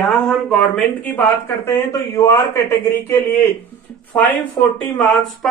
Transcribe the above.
यहाँ हम गवर्नमेंट की बात करते हैं तो यूआर कैटेगरी के लिए 540 मार्क्स पर।